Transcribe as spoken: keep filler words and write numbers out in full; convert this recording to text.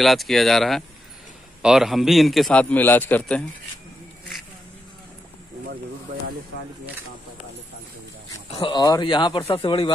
इलाज किया जा रहा है और हम भी इनके साथ में इलाज करते हैं। उम्र जरूर बयालीस साल की है, काम पैंतालीस साल के। और यहाँ पर सबसे बड़ी बात।